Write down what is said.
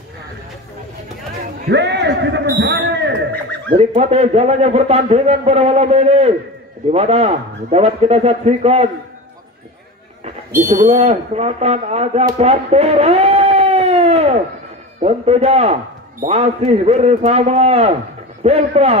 Kita kembali menikmati jalannya pertandingan pada malam ini, di mana dapat kita saksikan di sebelah selatan ada Pantura, tentunya masih bersama Delta.